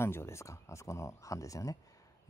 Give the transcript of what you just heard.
城ですか、あそこの藩ですよね。